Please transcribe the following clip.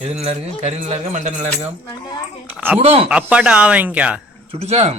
எது நல்லா இருக்கு? கறி நல்லா இருக்கா? மண்டை நல்லா இருக்கா? சுடும். அப்பாட்ட ஆவாங்க. சுட்டுச்சா?